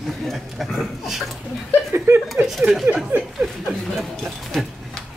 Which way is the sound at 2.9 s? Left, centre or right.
Right.